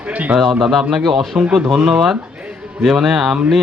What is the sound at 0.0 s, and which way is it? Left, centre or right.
Speech, right.